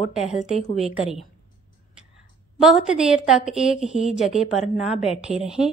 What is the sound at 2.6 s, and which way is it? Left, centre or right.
A woman's voice, centre.